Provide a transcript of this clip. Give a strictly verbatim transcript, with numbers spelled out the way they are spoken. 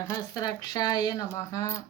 సహస్రాక్షాయ నమః.